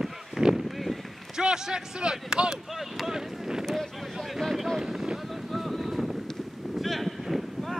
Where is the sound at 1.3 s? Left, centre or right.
Centre.